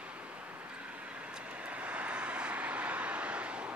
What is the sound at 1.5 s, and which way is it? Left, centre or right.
Vehicle, right.